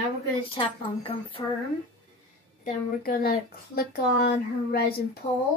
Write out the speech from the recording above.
Now we're going to tap on confirm. Then we're going to click on Horizon Poll.